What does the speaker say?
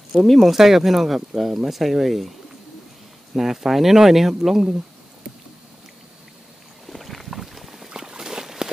ผมมีหม่องใส่ครับพี่น้องครับ มาใส่ไว้หน้าฝายน้อยๆ นี่ครับ ลองเบิ่ง